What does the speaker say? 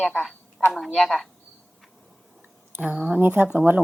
ค่ะทำอย่างเงี้ยค่ะ อ๋อ นี่ถ้าสมมติว่า